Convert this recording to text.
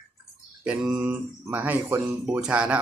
เป็นมาให้คนบูชานะ